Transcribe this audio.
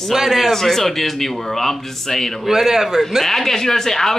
Whatever. She's so Disney World. I'm just saying. Whatever. And I guess you know what I'm saying. I